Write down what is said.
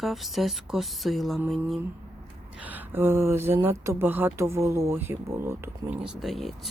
Все скосила мені. Занадто багато вологи було тут, мені здається.